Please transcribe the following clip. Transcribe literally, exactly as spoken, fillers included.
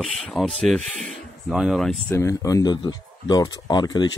R C F line sistemi ön dört, arkadaki.